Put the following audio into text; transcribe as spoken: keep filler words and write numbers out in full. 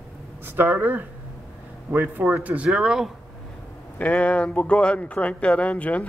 Starter, wait for it to zero, and we'll go ahead and crank that engine.